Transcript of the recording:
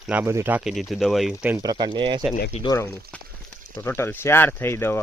ને આ બધું ઢાંકી દીધું દવાઈ. ત્રણ પ્રકારની છે ને એક ડોરાણું, તો ટોટલ ચાર થઈ દવા.